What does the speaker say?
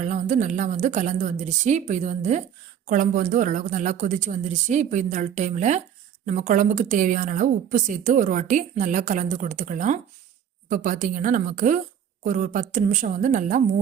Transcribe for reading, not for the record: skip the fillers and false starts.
எல்லாம் வந்து நல்லா வந்து கலந்து வந்துடுச்சு. இப்போ இது வந்து குழம்பு வந்து ஓரளவுக்கு நல்லா கொதிச்சு வந்துடுச்சு. இப்போ இந்த டைமில் நம்ம குழம்புக்கு தேவையான அளவு உப்பு சேர்த்து ஒரு வாட்டி நல்லா கலந்து கொடுத்துக்கலாம். இப்போ பார்த்திங்கன்னா நமக்கு ஒரு 10 நிமிஷம் வந்து நல்லா.